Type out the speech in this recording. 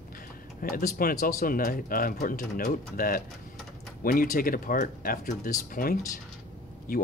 At this point, it's also important to note that when you take it apart after this point, you